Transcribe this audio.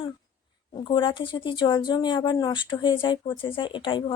গোড়াতে যদি জল জমে আবার নষ্ট হয়ে যায়, পচে যায়, এটাই ভয়।